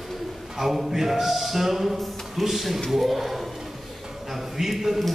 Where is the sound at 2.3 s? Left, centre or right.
Centre.